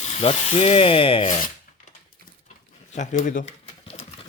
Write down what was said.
그렇지. 자, 여기도.